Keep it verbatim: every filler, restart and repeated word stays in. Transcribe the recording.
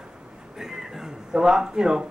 It's a lot, you know.